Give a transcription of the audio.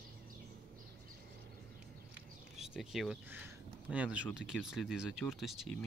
Такие вот. Понятно, что вот такие вот следы затертости.